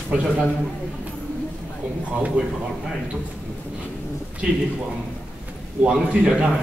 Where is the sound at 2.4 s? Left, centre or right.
Right.